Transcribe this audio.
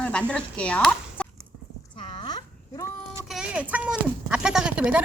만들어 줄게요. 자, 이렇게 창문 앞에다가 이렇게 매달아.